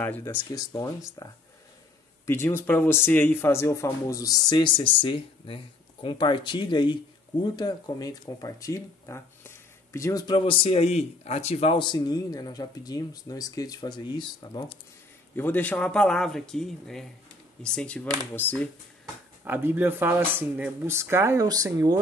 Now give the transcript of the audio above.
Das questões, tá? Pedimos para você aí fazer o famoso CCC, né? Compartilha aí, curta, comente, compartilhe, tá? Pedimos para você aí ativar o sininho, né? Nós já pedimos, não esqueça de fazer isso, tá bom? Eu vou deixar uma palavra aqui, né? Incentivando você. A Bíblia fala assim, né? Buscai ao Senhor.